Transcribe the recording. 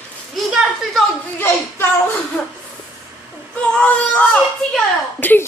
네가 쓰던 네가 있다. 튀겨요.